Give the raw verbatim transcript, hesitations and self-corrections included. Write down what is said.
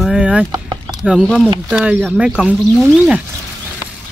Trời ơi, gồm có mùng tơi và mấy cọng rau muống nè.